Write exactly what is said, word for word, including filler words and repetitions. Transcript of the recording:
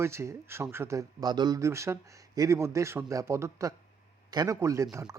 হয়েছে সংসদের বাদল অধিবেশন। এরই মধ্যে সন্ধ্যায় পদত্যাগ কেন করলেন ধনখড়?